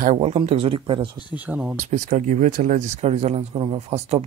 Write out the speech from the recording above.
Hi, welcome to Exotic Pet Association. और space का giveaway चल रहा है जिसका रिजल्ट अनाउंस करूंगा 1 ऑफ।